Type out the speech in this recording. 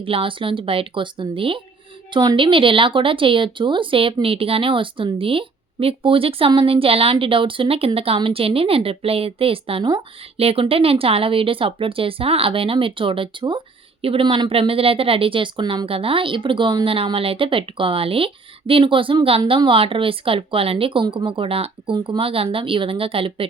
గ్లాస్లోంచి బయటకు వస్తుంది. చూడండి, మీరు ఎలా కూడా చేయొచ్చు, షేప్ నీట్గానే వస్తుంది. మీకు పూజకు సంబంధించి ఎలాంటి డౌట్స్ ఉన్నా కింద కామెంట్ చేయండి, నేను రిప్లై అయితే ఇస్తాను. లేకుంటే నేను చాలా వీడియోస్ అప్లోడ్ చేసా, అవైనా మీరు చూడొచ్చు. ఇప్పుడు మనం ప్రమిదలు అయితే రెడీ చేసుకున్నాం కదా, ఇప్పుడు గోవిందనామాలు అయితే పెట్టుకోవాలి. దీనికోసం గంధం వాటర్ వేసి కలుపుకోవాలండి. కుంకుమ కూడా, కుంకుమ గంధం ఈ విధంగా కలిపి.